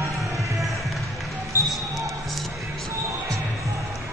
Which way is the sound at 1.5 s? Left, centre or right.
Left.